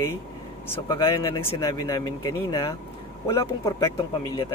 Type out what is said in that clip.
So kagaya nga ng sinabi namin kanina, wala pong perpektong pamilya.